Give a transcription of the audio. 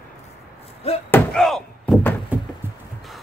Go!